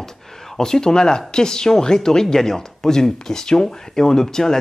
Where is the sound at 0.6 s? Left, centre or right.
Centre.